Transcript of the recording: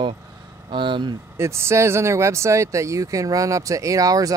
It says on their website that you can run up to 8 hours